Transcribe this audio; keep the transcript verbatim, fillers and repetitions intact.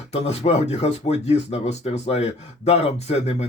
Та насправді Господь дійсно розтерзає, даром це не.